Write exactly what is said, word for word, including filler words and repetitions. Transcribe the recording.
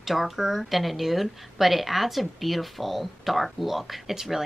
darker than a nude, but it adds a beautiful dark look. It's really